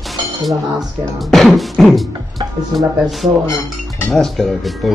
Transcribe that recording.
Sulla maschera e sulla persona. La maschera che poi.